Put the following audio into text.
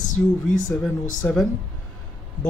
SUV707.